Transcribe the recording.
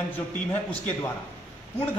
जो टीम है उसके द्वारा पूर्ण।